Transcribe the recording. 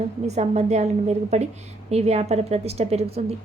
మీ సంబంధాలను మెరుగుపడి మీ వ్యాపార ప్రతిష్ట పెరుగుతుంది.